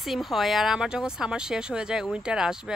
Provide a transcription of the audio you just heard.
সিম হয়, আর আমার যখন সামার শেষ হয়ে যায় উইন্টার আসবে।